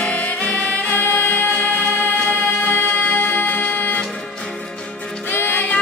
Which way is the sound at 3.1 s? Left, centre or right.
Left.